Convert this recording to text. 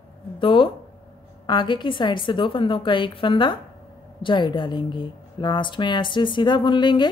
दो आगे की साइड से दो फंदों का एक फंदा जाई डालेंगे। लास्ट में ऐसे सीधा बुन लेंगे।